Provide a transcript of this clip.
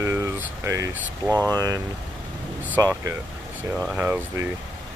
Is a spline socket. See how it has the